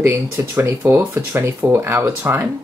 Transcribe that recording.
14 to 24 for 24-hour time.